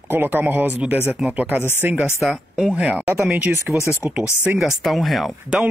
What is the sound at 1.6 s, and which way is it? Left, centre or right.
Speech, left.